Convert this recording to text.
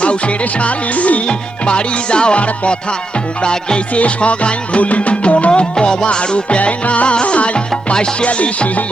হাউসের শালি, বাড়ি যাওয়ার কথা ওরা গেছে সগাই ভুলি, কোনো কবার উপায় নাই পাশিয়ালি।